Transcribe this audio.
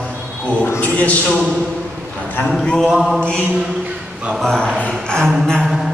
Của Chúa Giêsu là Thánh Gioakim và bà Anna.